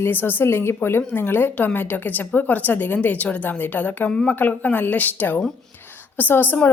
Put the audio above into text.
Chilli sauce ഇല്ലെങ്കിൽ പോലും നിങ്ങൾ ടൊമാറ്റോ കെച്ചപ്പ് കുറച്ചധികം തേച്ച് കൊടുത്താൽ മതി കേട്ടോ. അതൊക്കെ മക്കൾക്കൊക്കെ നല്ല ഇഷ്ടമാവും. അപ്പോൾ സോസ് മുഴുവൻ.